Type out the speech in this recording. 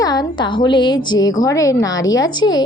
চান তাহলে যে ঘরে নারী আছে।